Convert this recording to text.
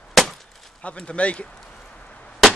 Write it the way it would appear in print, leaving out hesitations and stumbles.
Having to make it.